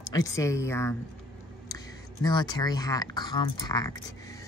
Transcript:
It's a military hat compact.